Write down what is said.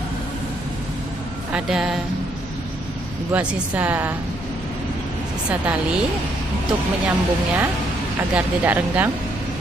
Ada dibuat sisa tali untuk menyambungnya agar tidak renggang.